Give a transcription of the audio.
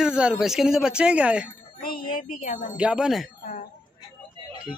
1000 रुपये। इसके नीचे बच्चे हैं क्या है? नहीं, ये भी गाभन। गाभन है। हाँ। ठीक।